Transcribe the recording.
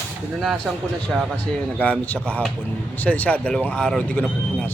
Pinunasan ko na siya kasi nagamit siya kahapon. Isa-isa, dalawang araw, hindi ko na pupunasan.